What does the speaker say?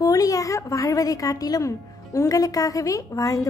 போலியாக வாழ்வதை காட்டிலும் உங்களுக்காகவே வாழ்ந்து.